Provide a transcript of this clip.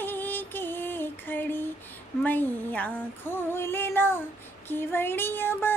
लेके खड़ी, मैया खोलना केवड़िया।